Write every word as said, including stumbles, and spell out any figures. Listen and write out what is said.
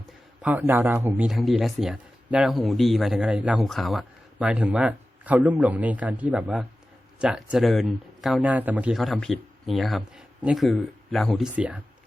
เพราะดาวราหูมีทั้งดีและเสีย ดาวราหูดีหมายถึงอะไรราหูขาวอ่ะหมายถึงว่าเขาลุ่มหลงในการที่แบบว่า จะเจริญก้าวหน้าแต่บางทีเขาทำผิดอย่างเงี้ยครับนี่คือราหูที่เสีย